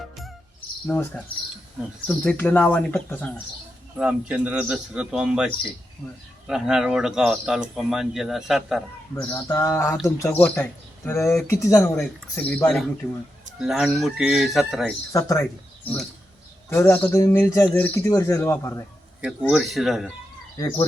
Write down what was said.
नमस्कार, तुमचं इथलं नाव आणि पत्ता सांगा. रामचंद्र दशरथ अंबाचे, राहणार वडगाव, तालुका माण, जिल्हा सातारा. बरं, आता हा तुमचा गोठा आहे, तर किती जनावर आहेत सगळी बारीक मोठी म्हणून? लहान मोठी 17 आहेत. 17 आहे ती. बरं, तर आता तुम्ही मिल्क चार्जर किती वर्ष झालं वापरताय? एक वर्ष झालं. एक वर्ष.